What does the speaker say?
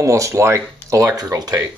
Almost like electrical tape.